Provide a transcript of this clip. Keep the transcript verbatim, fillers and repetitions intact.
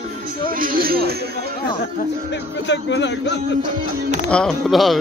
हाँ खुदा।